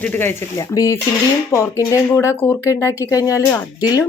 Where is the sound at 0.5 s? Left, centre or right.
Left.